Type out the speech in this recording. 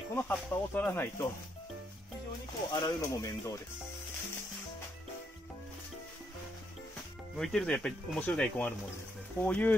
この葉っぱを取らないと非常にこう洗うのも面倒です。剥いてるとやっぱり面白い大根あるものですね。こういう